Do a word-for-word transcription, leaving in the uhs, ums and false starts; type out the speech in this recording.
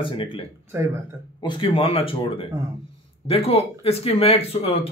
से निकले। सही बात है। उसकी मानना छोड़ दें। हाँ। देखो, इसकी मैं एक।